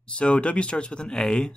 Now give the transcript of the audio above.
So W starts with an A,